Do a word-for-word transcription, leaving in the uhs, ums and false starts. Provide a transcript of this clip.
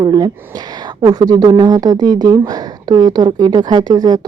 করলে ওর প্রতি ধনে পাতা দিয়ে দিম। তো এই তরকারিটা খাইতে যে এত।